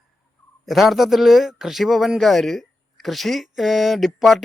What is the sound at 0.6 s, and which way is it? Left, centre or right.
Speech, centre.